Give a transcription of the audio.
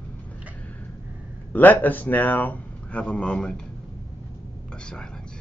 Let us now have a moment of silence.